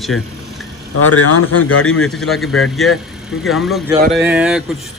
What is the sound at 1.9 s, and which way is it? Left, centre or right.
A man's voice, centre.